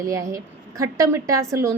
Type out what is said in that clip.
आहे. खट्टं मिठ्ठं असं लोणचं.